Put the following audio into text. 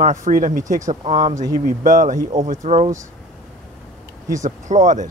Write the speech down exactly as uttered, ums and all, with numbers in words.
My freedom, he takes up arms and he rebels and he overthrows. He's applauded.